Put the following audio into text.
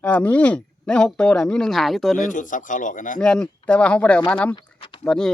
มีในหกตัวน่ะมี15อยู่ตัวหนึ่ง ชุดสับขาหลอกกันนะ แม่นแต่ว่าเขาบ่ได้เอามานำบัดนี้